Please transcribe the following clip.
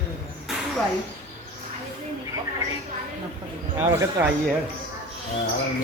શું આવ્યું? આ વખત તો આવીએ હેડ. હા.